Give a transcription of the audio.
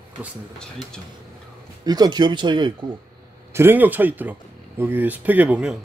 그렇습니다. 차이점. 일단 기어비 차이가 있고 드랙력 차이 있더라. 여기 스펙에 보면.